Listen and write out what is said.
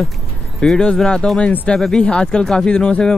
Videos बनाता हूँ मैं इंस्टा पे भी। आजकल काफ़ी दिनों से मैं